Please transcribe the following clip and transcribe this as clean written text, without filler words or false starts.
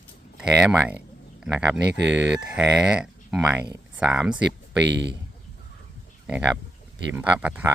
แท้ใหม่นะครับ นี่คือแท้ใหม่ 30 ปี นะครับพิมพ์พระประธาน